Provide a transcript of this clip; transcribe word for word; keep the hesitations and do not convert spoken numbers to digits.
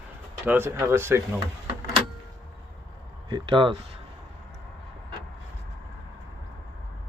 Does it have a signal? It does.